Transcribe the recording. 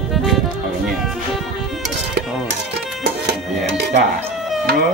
เอาอย่างเงี้ย โอ้ แยงตา